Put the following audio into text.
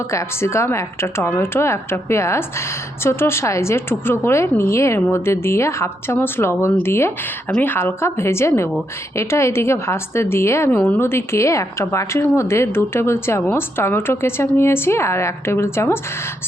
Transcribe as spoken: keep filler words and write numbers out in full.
Capsicum, একটা tomato, একটা পেঁয়াজ ছোটো সাইজের টুকরো করে নিয়ে এর মধ্যে দিয়ে হাফ চামচ লবণ দিয়ে আমি হালকা ভেজে নেব। এটা এদিকে ভাজতে দিয়ে আমি অন্যদিকে একটা বাটির মধ্যে দু টেবিল চামচ টমেটো কেচাপ নিয়েছি আর এক টেবিল চামচ।